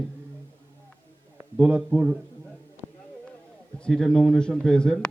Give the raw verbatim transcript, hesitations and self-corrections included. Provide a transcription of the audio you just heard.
দৌলতপুর সিটের নমিনেশন পেয়েছেন।